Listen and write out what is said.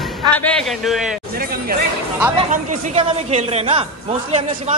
अबे गंडुए मेरा कम गया। अबे हम किसी के में भी खेल रहे हैं ना, मोस्टली हमने शिवांग।